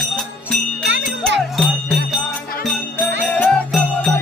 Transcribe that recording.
ஆட்சி காண வந்தனே.